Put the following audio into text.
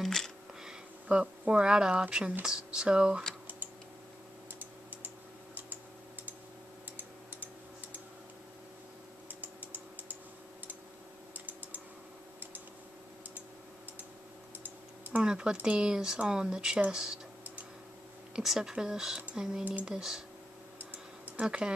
But we're out of options, so I'm gonna put these all in the chest. Except for this. I may need this. Okay.